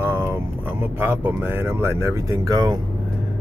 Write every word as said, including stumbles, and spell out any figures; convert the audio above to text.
Um, I'm a papa, man. I'm letting everything go.